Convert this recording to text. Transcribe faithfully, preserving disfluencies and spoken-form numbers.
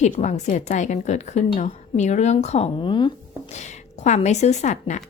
ผิดหวังเสียใจกันเกิดขึ้นเนาะ มีเรื่องของ ความไม่ซื่อสัตย์นะ